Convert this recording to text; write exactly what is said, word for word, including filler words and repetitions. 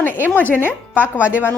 અને એમ જ એને પાકવા દેવાનું.